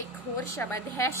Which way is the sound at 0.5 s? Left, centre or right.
Left.